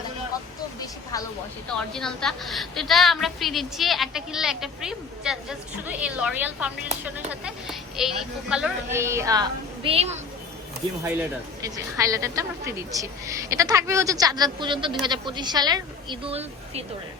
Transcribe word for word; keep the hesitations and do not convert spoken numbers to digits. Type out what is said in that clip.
কত বেশি ভালো বসে এটা অরিজিনালটা। তো এটা আমরা ফ্রি দিচ্ছি, একটা কিনলে একটা ফ্রি। জাস্ট শুধু এই লরিয়াল ফাউন্ডেশনের সাথে এই ফোকালোর এই বিম বিম হাইলাইটার। এই যে হাইলাইটারটা আমরা ফ্রি দিচ্ছি। এটা থাকবে হচ্ছে চাঁদ রাত পর্যন্ত, দুই হাজার পঁচিশ সালের ঈদুল ফিতরের।